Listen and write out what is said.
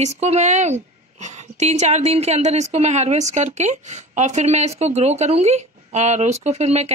इसको मैं 3-4 दिन के अंदर इसको मैं हार्वेस्ट करके और फिर मैं इसको ग्रो करूँगी और उसको फिर मैं।